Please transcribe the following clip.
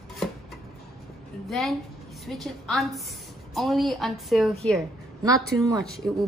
And then switch it on only until here. Not too much, it will